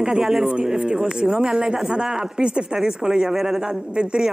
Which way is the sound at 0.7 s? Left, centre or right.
Right.